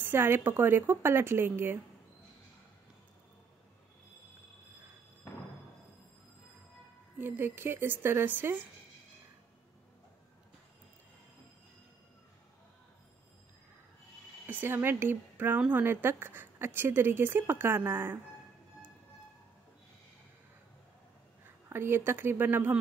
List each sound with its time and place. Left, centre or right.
0.0 s speech: right
7.2 s speech: right
14.4 s a woman's voice: right
21.6 s speech: right